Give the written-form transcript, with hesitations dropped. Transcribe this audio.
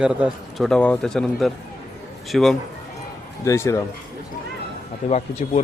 करता छोटा भाऊ, त्याच्यानंतर शिवम. जय श्रीराम. आता बाकीची पोरं.